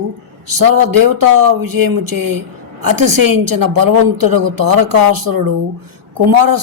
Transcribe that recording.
సర్వదేవతా విజయముచే అతిశయించిన బలవంతుడగు తారకాసురుడు కుమార.